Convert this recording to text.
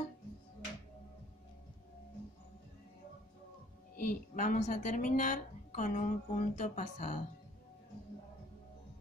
Y vamos a terminar con un punto pasado.